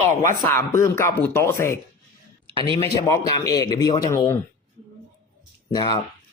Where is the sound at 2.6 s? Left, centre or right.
Right.